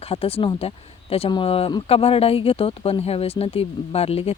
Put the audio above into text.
खातच नव्हत्या, त्याच्यामुळं मका भरडाही घेतो, पण ह्यावेळेस ना ती बारली घेतली.